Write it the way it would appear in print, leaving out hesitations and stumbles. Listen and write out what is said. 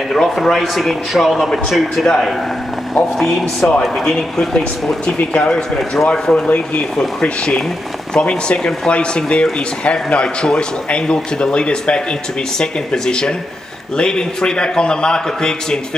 And they're off and racing in trial number 2 today. Off the inside, beginning quickly, Sportifico is going to drive through and lead here for Chris Shin. From in second placing there is Have No Choice, will angle to the leaders back into his second position, leaving 3 back on the marker pegs in